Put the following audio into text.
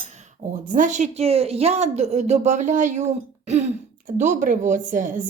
От, значить, я додаю добриво це.